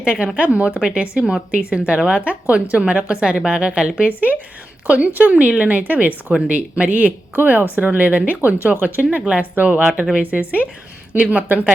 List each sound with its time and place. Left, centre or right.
0.0 s a woman's voice: centre
4.1 s a woman's voice: right
8.4 s speech: right